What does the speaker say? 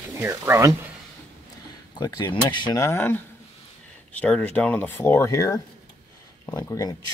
Here it run. Click the ignition on. Starter's down on the floor here. I think we're going to